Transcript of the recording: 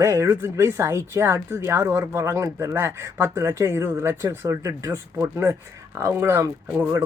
75 வயசு ஆயிடுச்சு, அடுத்தது யார் வர போகிறாங்கன்னு தெரில. 10 லட்சம் 20 லட்சம் சொல்லிட்டு ட்ரெஸ் போட்டுன்னு அவங்களும் அவங்களோட.